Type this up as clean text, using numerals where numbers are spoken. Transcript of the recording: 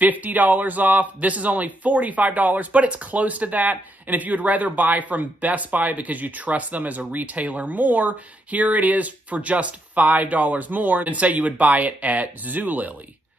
$50 off. This is only $45, but it's close to that. And if you would rather buy from Best Buy because you trust them as a retailer more, here it is for just $5 more than say you would buy it at Zulily.